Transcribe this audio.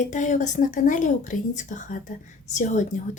Вітаю вас на каналі Українська хата. Сьогодні готую.